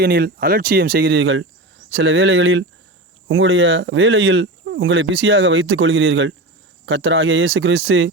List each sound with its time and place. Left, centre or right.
0.0 s speech: right